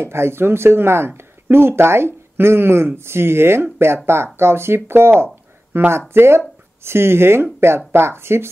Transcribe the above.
ၽၢႆႇၸုမ်းသိုၵ်းမၢၼ်ႈ လူႉတၢႆ 14,890 ၵေႃႉ၊ မၢတ်ႇၸဵပ်း 4,813